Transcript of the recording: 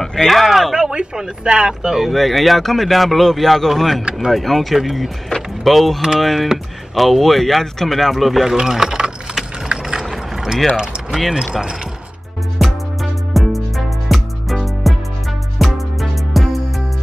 And y'all know we from the South, though. Exactly. And y'all comment down below if y'all go hunt. Like, I don't care if you bow hunting or what. Y'all just comment down below if y'all go hunt. But yeah, we in this thing.